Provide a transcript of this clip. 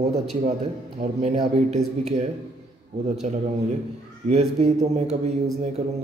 बहुत अच्छी बात है और मैंने अभी टेस्ट भी किया है, बहुत अच्छा लगा मुझे। USB तो मैं कभी यूज़ नहीं करूँगा।